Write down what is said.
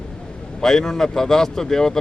పైనున్న తదాస్తు దేవతల.